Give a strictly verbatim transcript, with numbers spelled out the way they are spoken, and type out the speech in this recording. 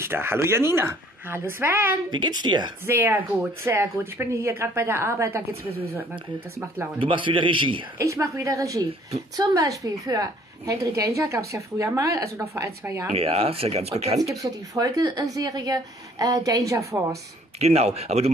Da. Hallo Janina. Hallo Sven. Wie geht's dir? Sehr gut, sehr gut. Ich bin hier gerade bei der Arbeit, da geht's mir sowieso immer gut. Das macht Laune. Du machst wieder Regie. Ich mache wieder Regie. Du Zum Beispiel für Henry Danger gab es ja früher mal, also noch vor ein, zwei Jahren. Ja, ist ja ganz bekannt. Und jetzt gibt's ja die Folgeserie äh, Danger Force. Genau, aber du